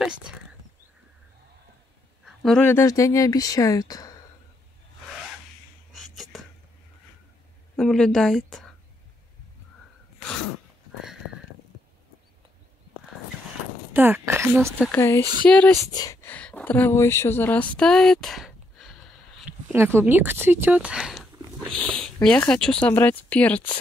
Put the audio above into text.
Но вроде дождя не обещают. Сидит. Наблюдает. Так, у нас такая серость. Травой еще зарастает. А клубника цветет. Я хочу собрать перцы.